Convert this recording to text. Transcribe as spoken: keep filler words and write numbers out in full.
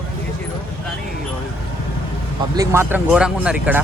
చేసిర్రు. కానీ పబ్లిక్ మాత్రం ఘోరంగా ఉన్నారు ఇక్కడ.